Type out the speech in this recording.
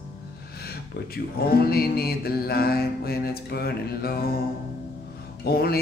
But you only need the light when it's burning low. Only.